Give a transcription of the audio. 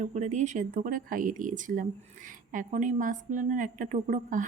করে দিয়ে সেদ্ধ করে খাইয়ে দিয়েছিলাম। এখন এই মাস্কমেলনের একটা টুকরো।